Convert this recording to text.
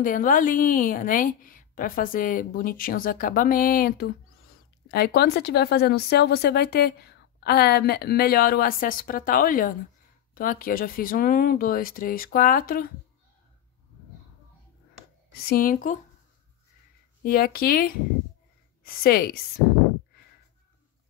A linha, né? Pra fazer bonitinho os acabamentos. Aí, quando você estiver fazendo o seu, você vai ter melhor o acesso pra tá olhando. Então, aqui eu já fiz 1, 2, 3, 4, 5, e aqui 6.